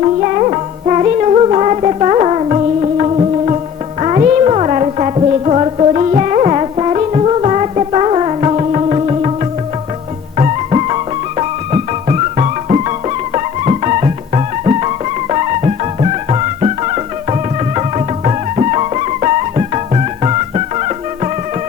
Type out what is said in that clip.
সারিনহু ভাত পানি, আরে মরার সাথে ঘর করিয়া সারিনহু ভাত পানি।